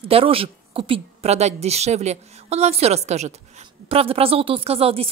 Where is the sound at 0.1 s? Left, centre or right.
Centre.